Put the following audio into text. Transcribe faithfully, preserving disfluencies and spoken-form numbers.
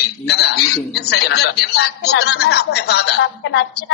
కదా. నేను సరిగ్గా తినలేకపోతున్నానని అమ్మాయి బాధ. తనకి నచ్చిన.